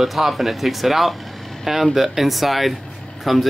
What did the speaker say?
The top and it takes it out, and the inside comes